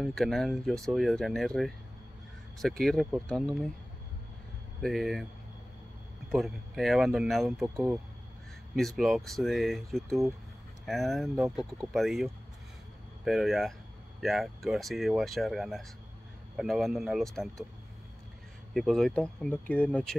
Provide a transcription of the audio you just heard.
Mi canal, yo soy Adrián R. Pues aquí reportándome de porque he abandonado un poco mis vlogs de YouTube. Ando un poco ocupadillo, pero ya ahora sí voy a echar ganas para no abandonarlos tanto. Y pues ahorita ando aquí de noche.